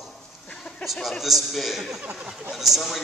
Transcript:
It's about this big. And the submarine